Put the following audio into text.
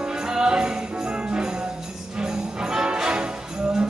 I ain't going out this door.